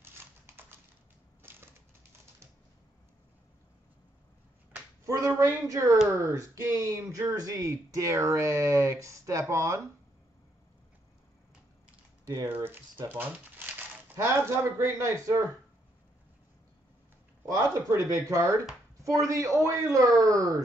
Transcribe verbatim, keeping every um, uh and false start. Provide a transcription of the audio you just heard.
For the Rangers, game jersey, Derek Stepan. Derek Stepan. Habs, have a great night, sir. Well, that's a pretty big card. For the Oilers,